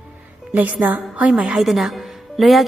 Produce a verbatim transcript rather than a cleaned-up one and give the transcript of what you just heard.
ꯂꯩꯁꯅꯥ ꯍꯣꯏ ꯃꯥꯏ ꯍꯥꯏꯗꯅ ꯂꯣꯌꯥꯒꯤ।